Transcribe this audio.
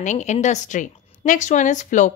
Industry. Next one is flow.